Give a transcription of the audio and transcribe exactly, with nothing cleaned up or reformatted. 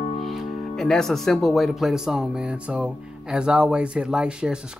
And that's a simple way to play the song, man. So as always, hit like, share, subscribe.